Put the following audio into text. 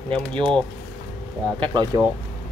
Neon vua và các loại chuột.